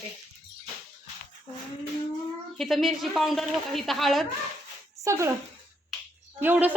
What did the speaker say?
इथं मिरची पावडर, हो का, इथं हळद, सगळं एवढं.